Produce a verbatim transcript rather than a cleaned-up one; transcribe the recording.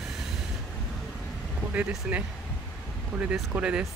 これですね。これです、これです。